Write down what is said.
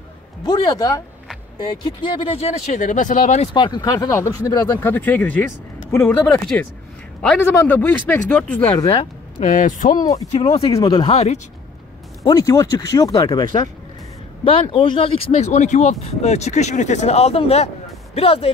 Buraya da kitleyebileceğiniz şeyleri, mesela ben İspark'ın kartını aldım. Şimdi birazdan Kadıköy'e gideceğiz. Bunu burada bırakacağız. Aynı zamanda bu X-Max 400'lerde son 2018 model hariç 12 volt çıkışı yoktu arkadaşlar. Ben orijinal X-Max 12 volt çıkış ünitesini aldım ve biraz da